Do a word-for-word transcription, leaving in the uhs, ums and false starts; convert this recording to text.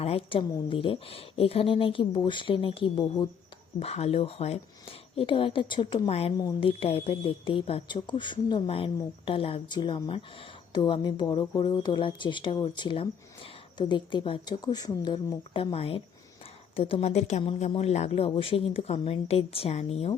আর একটা মন্দিরে। এখানে নাকি বসলে নাকি বহুত ভালো হয়। এটাও একটা ছোট্ট মায়ের মন্দির টাইপের, দেখতেই পাচ্ছ। খুব সুন্দর মায়ের মুখটা লাগছিল আমার, তো আমি বড় করেও তোলার চেষ্টা করছিলাম। তো দেখতে পাচ্ছ খুব সুন্দর মুখটা মায়ের। তো তোমাদের কেমন কেমন লাগলো অবশ্যই কিন্তু কমেন্টে জানিও।